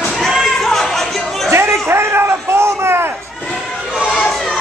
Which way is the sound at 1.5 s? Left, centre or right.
Right.